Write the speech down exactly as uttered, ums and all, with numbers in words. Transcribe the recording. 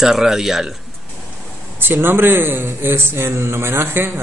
Radial. Sí, el nombre es en homenaje.